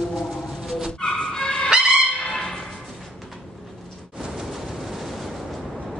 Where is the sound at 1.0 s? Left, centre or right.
Centre.